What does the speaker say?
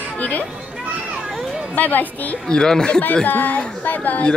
いる？バイバイしていい？いらない。バイバイ。バイバイ。